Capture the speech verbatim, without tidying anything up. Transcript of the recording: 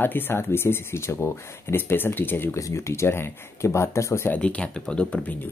साथ ही साथ विशेष शिक्षकों यानी special teacher education जो टीचर हैं कि बहत्तर सौ से अधिक यहाँ पे पदों पर भी नियुक्ति।